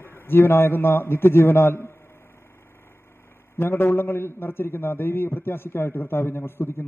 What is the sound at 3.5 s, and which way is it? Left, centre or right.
A man's voice, left.